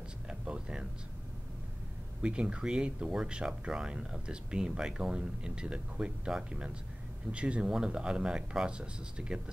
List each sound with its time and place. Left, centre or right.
0.3 s music: centre
2.2 s speech: centre